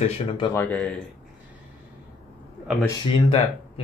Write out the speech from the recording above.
But like a machine that, you